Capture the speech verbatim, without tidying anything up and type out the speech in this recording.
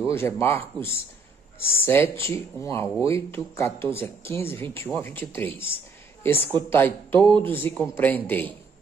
Hoje é Marcos sete, um a oito, quatorze a quinze, vinte e um a vinte e três. Escutai todos e compreendei.